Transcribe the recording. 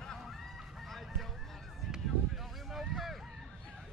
I don't want to see your face. No, I'm okay.